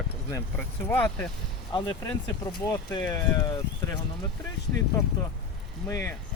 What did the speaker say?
З ним працювати. Але принцип роботи тригонометричний, тобто ми